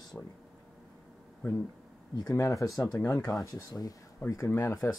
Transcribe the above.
When you can manifest something unconsciously, or you can manifest